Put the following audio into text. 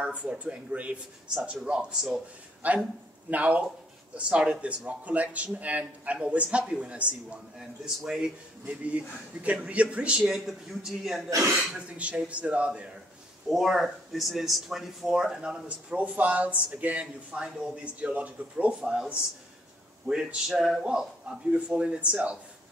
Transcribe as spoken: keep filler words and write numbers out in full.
For to engrave such a rock. So I'm now started this rock collection, and I'm always happy when I see one. And this way, maybe you can reappreciate the beauty and the interesting shapes that are there. Or this is twenty-four anonymous profiles. Again, you find all these geological profiles, which, uh, well, are beautiful in itself.